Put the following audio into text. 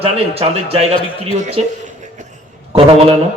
জানেন চাঁদের জায়গা বিক্রি হচ্ছে? কথা বলে না।